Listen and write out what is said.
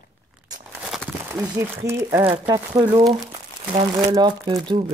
J'ai pris 4 lots d'enveloppes doubles.